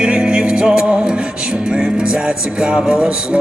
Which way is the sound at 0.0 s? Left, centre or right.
Centre.